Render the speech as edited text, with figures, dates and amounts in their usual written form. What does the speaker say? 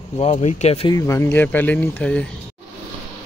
वाह भाई, कैफ़े भी बन गया, पहले नहीं था ये।